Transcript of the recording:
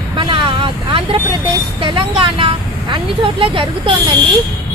మన ఆంధ్రప్రదేశ్, తెలంగాణ అన్ని చోట్ల జరుగుతోందండి.